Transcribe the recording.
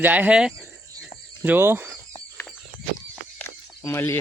જાય હે. જો મળીએ.